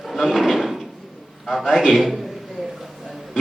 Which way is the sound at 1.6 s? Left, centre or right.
Centre.